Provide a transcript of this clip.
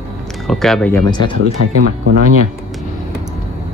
Ok, bây giờ mình sẽ thử thay cái mặt của nó nha.